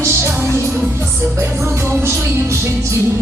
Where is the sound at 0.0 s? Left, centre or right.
Right.